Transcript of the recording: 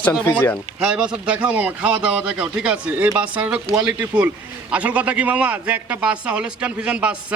Friesian. হ্যাঁ, এই বাচ্চা দেখাও মামা, খাওয়া দাওয়া দেখাও, ঠিক আছে। এই বাচ্চাটার কোয়ালিটি ফুল। আসল কথা কি মামা, যে একটা বাচ্চা হলস্টাইন ফ্রিজিয়ান বাচ্চা।